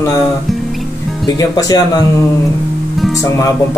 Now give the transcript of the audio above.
Na bigyan pa siya ng isang mahabang